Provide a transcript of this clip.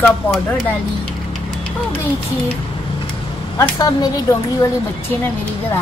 का पाउडर डाली, हो गई खीर। और सब मेरे डोंगरी वाले बच्चे ना मेरे इधर।